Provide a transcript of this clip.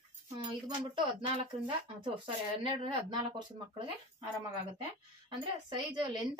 ಇದು ಬಂದ್ಬಿಟ್ಟು 14ರಿಂದ, ಸಾರಿ, 12ರಿಂದ 14 ವರ್ಷದ ಮಕ್ಕಳಿಗೆ ಆರಾಮಾಗುತ್ತೆ. ಅಂದ್ರೆ ಸೈಜ್ ಲೆಂತ್.